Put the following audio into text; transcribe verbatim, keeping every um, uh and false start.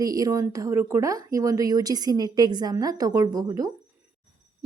ಇರುವಂತಹವರು ಕೂಡ ಈ ಒಂದು U G C net ಎಕ್ಸಾಮ್ನ ತಗೊಳ್ಬಹುದು.